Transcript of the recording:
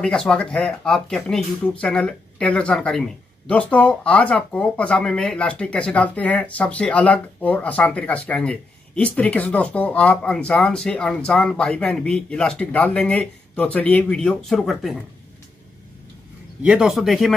सभी का स्वागत है आपके अपने YouTube channel Taylor जानकारी में। दोस्तों आज आपको पजामे में इलास्टिक कैसे डालते हैं सबसे अलग और आसान तरीका सिखाएंगे। इस तरीके से दोस्तों आप अनजान से अनजान भाई बहन भी इलास्टिक डाल देंगे। तो चलिए वीडियो शुरू करते हैं। ये दोस्तों देखिए,